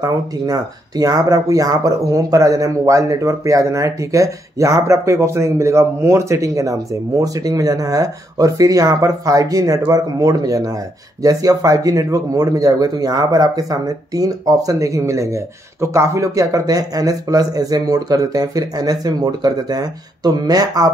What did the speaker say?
हूँ, ठीक ना। तो यहाँ पर आपको यहाँ पर होम पर आ जाना है, मोबाइल नेटवर्क पे आ जाना है, ठीक है। यहाँ पर आपको एक ऑप्शन मिलेगा मोर सेटिंग के नाम से, मोर सेटिंग में जाना है और फिर यहाँ पर 5G network mode में जाना है। जैसे आप 5G network mode में जाओगे तो यहाँ पर आपके सामने तीन ऑप्शन देखने मिलेंगे। तो काफ़ी लोग क्या करते हैं, NS plus SA mode कर देते हैं, फिर NSA mode कर देते हैं। तो मैं